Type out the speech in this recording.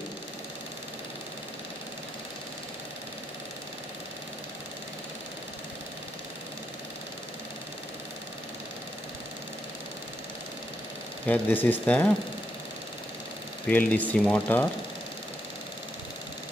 Here this is the BLDC motor.